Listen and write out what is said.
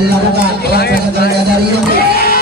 Dilakukan pelan saja kali ini ada Rio.